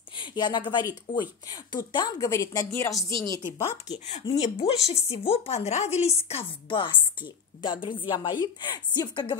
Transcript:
И она говорит: ой, то там, говорит, на дне рождения этой бабки мне больше всего понравились ковбаски. Да, друзья мои, Севка говорит,